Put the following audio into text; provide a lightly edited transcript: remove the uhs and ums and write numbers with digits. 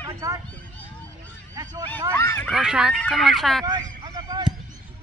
Go, Chuck. Come on, Chuck.